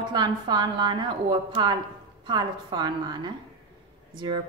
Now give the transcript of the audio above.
Artline fine liner or a Pilot fine liner, 0.